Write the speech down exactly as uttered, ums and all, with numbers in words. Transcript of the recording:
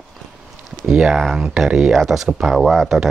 Yang dari atas ke bawah atau dari